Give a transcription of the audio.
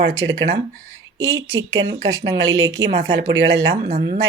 കുഴച്ചെടുക്കണം. ഈ ചിക്കൻ കഷ്ണങ്ങളിലേക്ക് ഈ മസാലപ്പൊടികളെല്ലാം നന്നായി.